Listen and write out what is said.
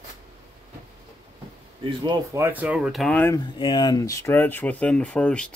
These will flex over time and stretch within the first